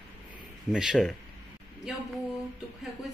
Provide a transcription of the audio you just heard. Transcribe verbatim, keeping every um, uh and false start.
没事儿。要不都快过。